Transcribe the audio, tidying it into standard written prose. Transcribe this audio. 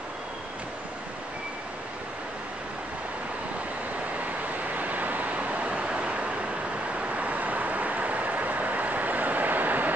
(no speech)